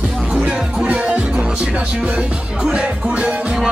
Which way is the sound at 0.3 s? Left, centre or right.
Centre.